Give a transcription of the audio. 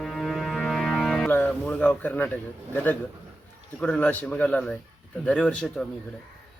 आपला मूळ गाव कर्नाटक, गदग, तिकडून शिमग्याला आलो आहे. तर दरवर्षी येतो आम्ही इकडे.